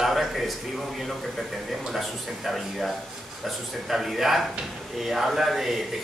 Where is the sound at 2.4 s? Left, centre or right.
Centre.